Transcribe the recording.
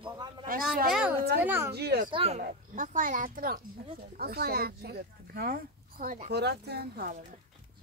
انشالله جیرت کنه. ها؟ خورتن ها.